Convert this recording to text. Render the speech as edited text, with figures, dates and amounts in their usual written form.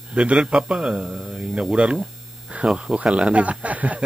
¿Vendrá el Papa a inaugurarlo? Ojalá, digo.